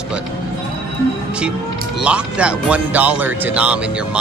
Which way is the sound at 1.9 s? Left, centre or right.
Centre.